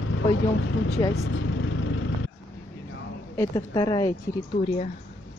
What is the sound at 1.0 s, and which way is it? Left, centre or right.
Speech, centre.